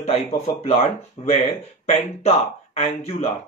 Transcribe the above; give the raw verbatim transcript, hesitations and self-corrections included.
Type of a plant where penta angular.